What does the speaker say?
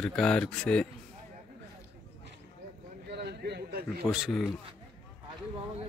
प्रकार से। पशु।